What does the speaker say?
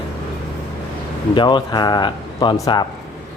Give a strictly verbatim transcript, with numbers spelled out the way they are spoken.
เดี๋ยวถ้าตอนสาบ